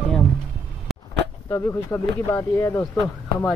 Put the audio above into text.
हम। तो अभी खुशखबरी की बात यह है दोस्तों, हमारी।